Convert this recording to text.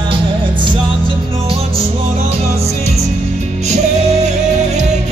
It's hard to know what's one of us is.